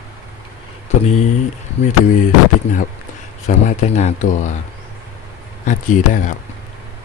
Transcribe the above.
ตัวนี้Mi TV Stick นะครับ สามารถใช้งานตัว 5G ได้ครับ